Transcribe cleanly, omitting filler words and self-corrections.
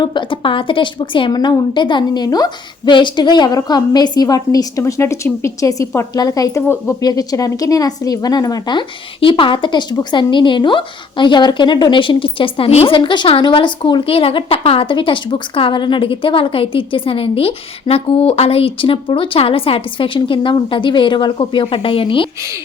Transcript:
పాత text books ఏమన్నా ఉంటే దాన్ని నేను వేస్ట్గా ఎవరికో అమ్మేసి వాటిని ఇష్టం వచ్చినట్టు చింపించేసి పొట్లాలకైతే ఉపయోగించడానికి నేను అసలు ఇవ్వను అనమాట. ఈ పాత టెక్స్ట్ బుక్స్ అన్నీ నేను ఎవరికైనా డొనేషన్కి ఇచ్చేస్తాను. రీసెంట్గా షాను వాళ్ళ స్కూల్కి ఇలాగ పాతవి టెక్స్ట్ బుక్స్ కావాలని అడిగితే వాళ్ళకైతే ఇచ్చేసానండి. నాకు అలా ఇచ్చినప్పుడు చాలా సాటిస్ఫాక్షన్ కింద ఉంటుంది, వేరే వాళ్ళకి ఉపయోగపడ్డాయని.